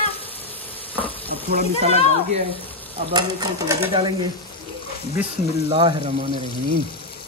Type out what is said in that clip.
अब थोड़ा मसाला गल गया है, अब हम इसमें कलेजी डालेंगे। बिस्मिल्लाहिर्रहमानिर्रहीम।